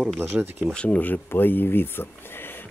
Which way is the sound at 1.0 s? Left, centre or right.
Left.